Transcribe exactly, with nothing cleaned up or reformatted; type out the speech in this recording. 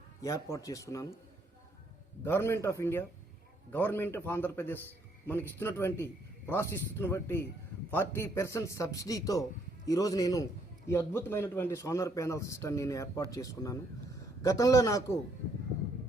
ఏర్పాటు చేసుకున్నాను. Government of India, Government of Andhra Pradesh మనకి ఇస్తున్నటువంటి, ప్రోత్సహిస్తున్నటువంటి ఫార్టీ పర్సెంట్ సబ్సిడీతో ఈరోజు నేను ఈ అద్భుతమైనటువంటి solar panel system నేను ఏర్పాటు చేసుకున్నాను. గతంలో నాకు.